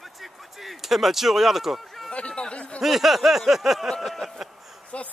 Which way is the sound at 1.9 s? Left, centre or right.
Centre.